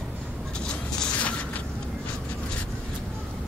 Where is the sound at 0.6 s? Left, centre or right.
Centre.